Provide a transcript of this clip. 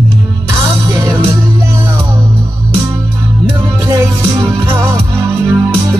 Out there alone, no place to call.